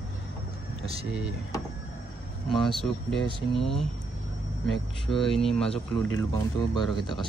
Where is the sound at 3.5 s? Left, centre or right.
Centre.